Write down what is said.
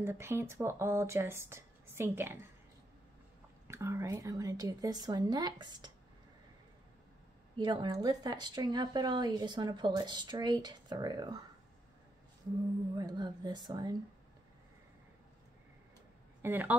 And the paints will all just sink in. All right, I want to do this one next. You don't want to lift that string up at all. You just want to pull it straight through. Ooh, I love this one. And then all